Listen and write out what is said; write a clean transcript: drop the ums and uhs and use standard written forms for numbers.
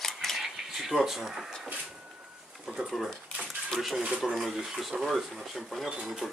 Ситуация, по решению которой мы здесь все собрались, она всем понятна, не только.